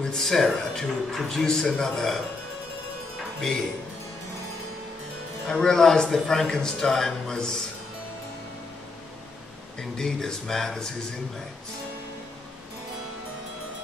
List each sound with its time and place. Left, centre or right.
0.0 s a man's voice: centre
5.5 s a man's voice: centre
9.8 s a man's voice: centre